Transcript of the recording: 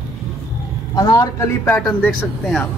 Anarkali pattern देख सकते हैं आप।